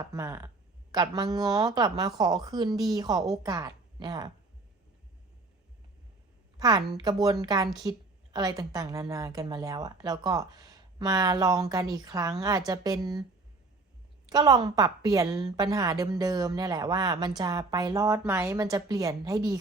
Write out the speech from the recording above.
บมาง้อกลับมาขอคืนดีขอโอกาสนะคะ ผ่านกระบวนการคิดอะไรต่างๆ นานากันมาแล้วอะแล้วก็ มาลองกันอีกครั้งอาจจะเป็น ก็ลองปรับเปลี่ยนปัญหาเดิมๆเนี่ยแหละว่ามันจะไปรอดไหมมันจะเปลี่ยนให้ดี